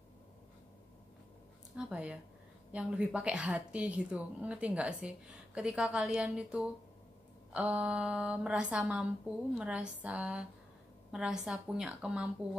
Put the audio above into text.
apa ya, yang lebih pakai hati gitu, ngerti nggak sih? Ketika kalian itu merasa mampu, merasa punya kemampuan.